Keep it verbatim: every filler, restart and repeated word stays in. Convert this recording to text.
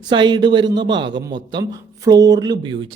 Side വരുന്ന ഭാഗം മൊത്തം ഫ്ലോറിൽ ഉപയോഗിച്ച്.